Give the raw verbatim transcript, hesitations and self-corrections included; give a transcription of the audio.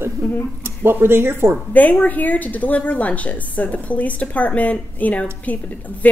But Mm-hmm. What were they here for? They were here to deliver lunches. So the police department, you know, people.